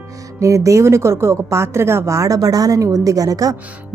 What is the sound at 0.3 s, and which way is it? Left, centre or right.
A woman's voice, right.